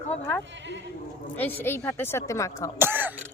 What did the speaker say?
ভাত এই ভাতের সাথে মাখাও।